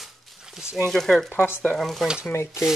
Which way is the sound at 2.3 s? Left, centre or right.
Left.